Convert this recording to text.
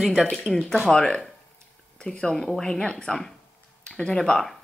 Inte att vi inte har tyckt om att hänga liksom. Utan det är bara.